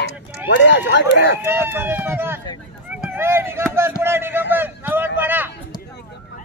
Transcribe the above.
बढ़िया शॉट है. दिगंबर पुढे, दिगंबर नव्वद.